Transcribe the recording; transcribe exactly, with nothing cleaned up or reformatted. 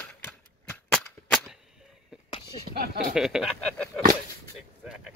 Exactly.